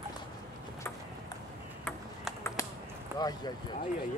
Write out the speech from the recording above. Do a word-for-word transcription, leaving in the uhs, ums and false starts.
Ай-яй-яй. Ай-яй.